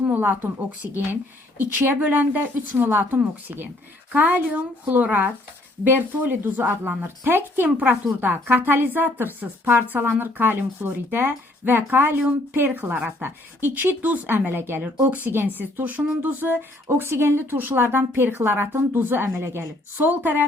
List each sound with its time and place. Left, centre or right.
0.0 s a sound: right
1.5 s a woman's voice: right
20.0 s a woman's voice: right